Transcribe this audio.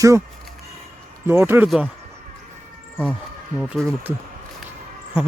Lottery എടുത്താ? ആ, lottery എടുത്ത്.